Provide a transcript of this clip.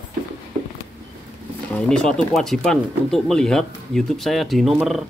Nah, ini suatu kewajiban untuk melihat YouTube saya di nomor.